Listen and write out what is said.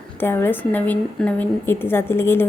त्यावेळेस नवीन नवीन येते जातीला गेले.